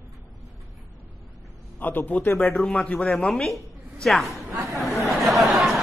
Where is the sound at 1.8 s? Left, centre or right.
Left.